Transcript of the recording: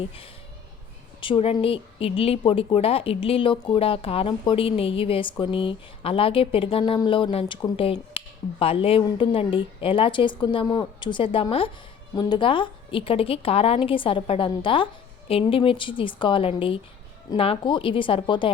చూడండి, ఇడ్లీ పొడి కూడా, ఇడ్లీలో కూడా కారం పొడి నెయ్యి వేసుకొని అలాగే పెరుగన్నంలో నంచుకుంటే భలే ఉంటుందండి. ఎలా చేసుకుందామో చూసేద్దామా? ముందుగా ఇక్కడికి కారానికి సరిపడంత ఎండుమిర్చి తీసుకోవాలండి. నాకు ఇవి సరిపోతాయి.